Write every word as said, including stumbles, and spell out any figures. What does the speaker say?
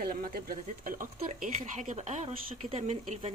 لما تبرد هتتقل أكتر. آخر حاجة بقى رشه كده من الفانيليا.